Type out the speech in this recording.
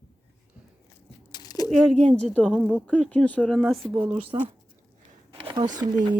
Bu ergenci tohum bu. 40 gün sonra nasip olursa fasulye.